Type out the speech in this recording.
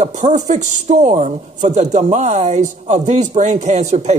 A perfect storm for the demise of these brain cancer patients.